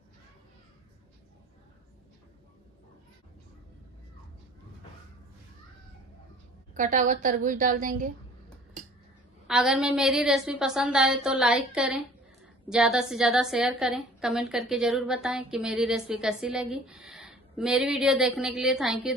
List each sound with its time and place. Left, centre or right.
6.7 s a woman's voice: right
9.5 s a woman's voice: centre